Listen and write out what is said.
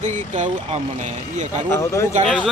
কি কেউ মানে ইয়ে কারোর কোনো গাড়ি?